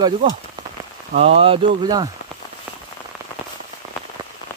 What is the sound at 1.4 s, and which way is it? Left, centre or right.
Speech, centre.